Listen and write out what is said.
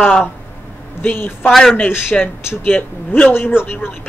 the Fire Nation to get really, really, really